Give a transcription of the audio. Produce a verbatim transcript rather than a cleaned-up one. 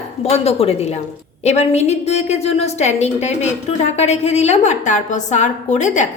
বন্ধ করে দিলাম। এবার মিনিট দুয়েকের জন্য স্ট্যান্ডিং টাইমে একটু ঢাকা রেখে দিলাম আর তারপর সার্ভ করে দেখা।